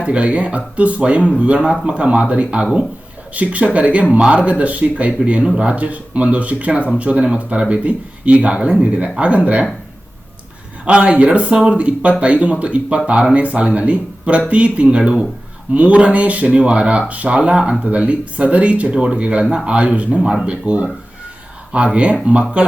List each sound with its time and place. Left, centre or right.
0.0 s speech: right
10.8 s speech: right